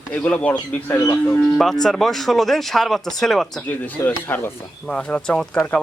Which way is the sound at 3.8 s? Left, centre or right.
Left.